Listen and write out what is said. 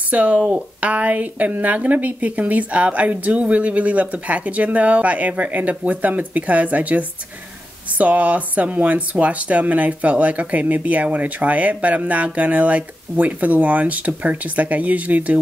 So I am not gonna be picking these up. I do really, really love the packaging though. If I ever end up with them, it's because I just saw someone swatch them and I felt like, okay, maybe I want to try it, but I'm not gonna like wait for the launch to purchase like I usually do.